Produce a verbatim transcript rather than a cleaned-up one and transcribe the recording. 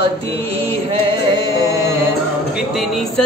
आती है, कितनी।